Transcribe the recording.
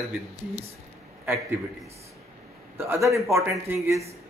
With these activities. The other important thing is